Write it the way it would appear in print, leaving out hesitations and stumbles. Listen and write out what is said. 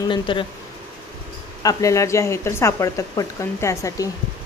नंतर आपल्याला जे आहे तर सापडतात पटकन त्यासाठी.